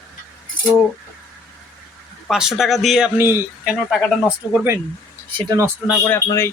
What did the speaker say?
তো 500 টাকা দিয়ে আপনি কেন টাকাটা নষ্ট করবেন? সেটা নষ্ট না করে আপনার এই